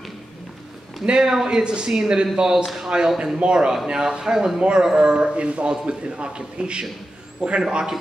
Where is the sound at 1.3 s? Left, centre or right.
Centre.